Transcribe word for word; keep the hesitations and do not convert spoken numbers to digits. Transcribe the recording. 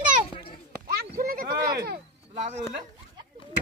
একজনে যেতে বলেছে।